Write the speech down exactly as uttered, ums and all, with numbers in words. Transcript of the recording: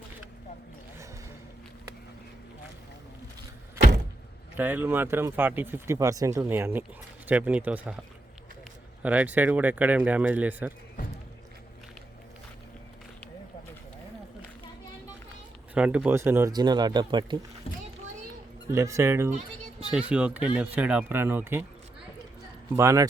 టైర్లు మాత్రం forty fifty percent ఉన్నాయి అన్ని స్టెప్నీతో సహా. రైట్ సైడ్ కూడా ఎక్కడేం డ్యామేజ్ లేదు sir. Front portion original అడ్డపట్టి. Left side chassis okay, left side apron okay, bonnet.